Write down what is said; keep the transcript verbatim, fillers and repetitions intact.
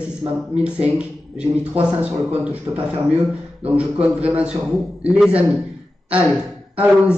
Investissement mille cinq, j'ai mis trois cents sur le compte, je peux pas faire mieux, donc je compte vraiment sur vous les amis. Allez, allons-y.